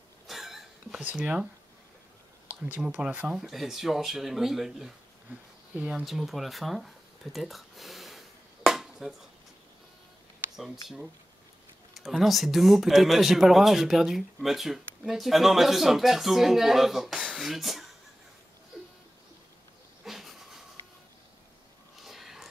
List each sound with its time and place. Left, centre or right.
0.3 s cough: centre
0.9 s speech: centre
2.6 s speech: right
3.3 s speech: centre
5.3 s speech: centre
6.0 s speech: centre
8.6 s a sound: centre
10.5 s speech: centre
20.1 s dog: centre
22.0 s a sound: centre